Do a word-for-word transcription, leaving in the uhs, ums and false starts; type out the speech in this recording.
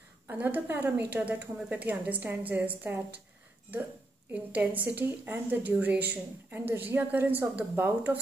Another parameter that homeopathy understands is that the intensity and the duration and the reoccurrence of the bout of